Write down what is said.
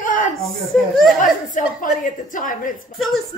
God. It wasn't so funny at the time, but it's Phyllis.